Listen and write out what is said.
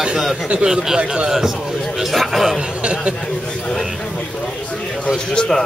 Cloud. We're the Black Cloud. So it's just.